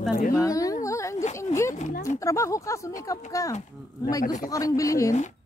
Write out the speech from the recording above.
Diba? Wala, inggit-inggit. Trabaho ka, sumikap ka. Kung may gusto ka ring bilhin.